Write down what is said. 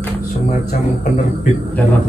Semacam penerbit.